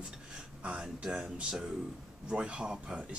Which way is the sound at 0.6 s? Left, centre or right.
Right.